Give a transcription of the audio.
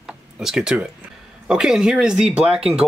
Let's get to it. Okay, and here is the black and gold.